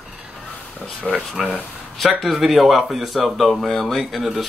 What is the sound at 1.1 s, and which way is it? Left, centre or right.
Speech, centre.